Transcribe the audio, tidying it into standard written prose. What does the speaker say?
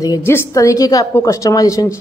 जिस तरीके का आपको कस्टमाइजेशन।